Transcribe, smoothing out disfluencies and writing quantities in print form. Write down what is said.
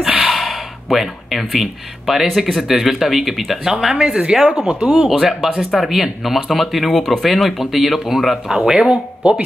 Bueno, en fin, parece que se te desvió el tabique, Pitas. No mames, desviado como tú. O sea, vas a estar bien. Nomás tómate un ibuprofeno y ponte hielo por un rato. A huevo. Puedo.